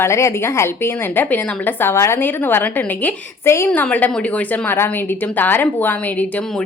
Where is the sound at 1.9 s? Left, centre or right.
Left.